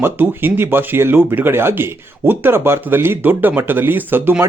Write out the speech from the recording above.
ಮತ್ತು ಹಿಂದಿ ಭಾಷೆಯಲ್ಲೂ ಬಿಡುಗಡೆಯಾಗಿ ಉತ್ತರ ಭಾರತದಲ್ಲಿ ದೊಡ್ಡ ಮಟ್ಟದಲ್ಲಿ ಸದ್ದು.